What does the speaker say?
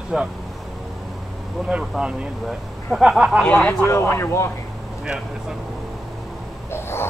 Up. We'll never find the end of that. Yeah, you will when you're walking. Yeah, at some point.